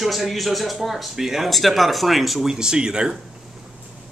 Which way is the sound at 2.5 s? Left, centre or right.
Centre.